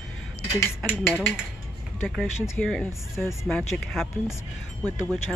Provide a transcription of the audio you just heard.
This is out of metal decorations here, and it says magic happens with the witch. I